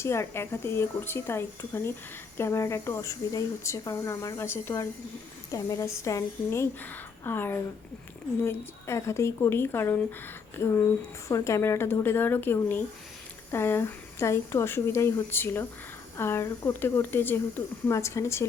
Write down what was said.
আর এক হাতে দিয়ে করছি, তাই একটুখানি ক্যামেরাটা একটু অসুবিধাই হচ্ছে, কারণ আমার কাছে তো আর ক্যামেরা স্ট্যান্ড নেই, আর এক হাতেই করি, কারণ ফোন ক্যামেরাটা ধরে দেওয়ারও কেউ নেই, তাই একটু অসুবিধাই হচ্ছিলো। আর করতে করতে যেহেতু মাঝখানে ছেলে।